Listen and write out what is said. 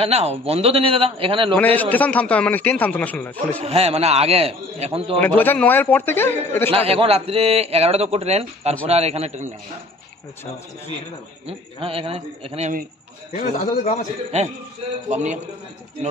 না, বন্ধ তো নেই দাদা, এখানে মানে স্টেশন থামতো না, মানে ট্রেন থামতো না শুনেছি। হ্যাঁ, মানে আগে, এখন তো মানে 2009-এর পর থেকে এটা না, এখন রাত্রে 11টা তো ট্রেন, তারপরে আর এখানে ট্রেন না। আচ্ছা। হ্যাঁ, এখানে আমি হ্যাঁ, বামনিয়া।